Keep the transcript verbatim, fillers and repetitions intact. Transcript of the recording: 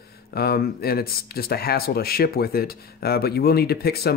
Um, and it's just a hassle to ship with it, uh, but you will need to pick some.